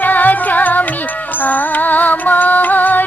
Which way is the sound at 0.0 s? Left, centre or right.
Left.